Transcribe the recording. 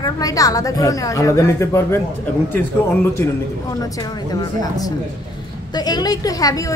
বাটারফ্লাইটা আলাদা করে নেওয়া যাবে, আলাদা নিতে পারবেন এবং চেঞ্জ করে অন্য চেনও নিতে পারবেন। অন্য চেনও নিতে পারবেন। আচ্ছা, তো এগুলো একটু হেভি।